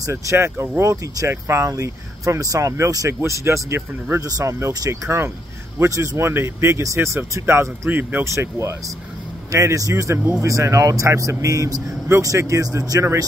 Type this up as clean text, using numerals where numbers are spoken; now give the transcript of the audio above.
A check, a royalty check finally from the song Milkshake, which she doesn't get from the original song Milkshake currently, which is one of the biggest hits of 2003 Milkshake was. And it's used in movies and all types of memes. Milkshake is the generation.